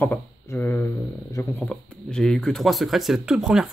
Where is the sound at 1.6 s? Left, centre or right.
Centre.